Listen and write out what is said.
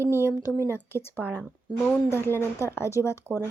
नियम तुम्ही नक्कीच पाळा. मौन धरल्यानंतर अजिबात कोणाशी.